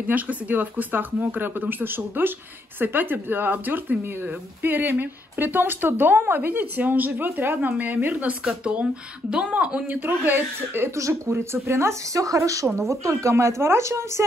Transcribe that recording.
Бедняжка сидела в кустах мокрая, потому что шел дождь, с опять обдертыми перьями. При том, что дома, видите, он живет рядом мирно с котом. Дома он не трогает эту же курицу. При нас все хорошо, но вот только мы отворачиваемся.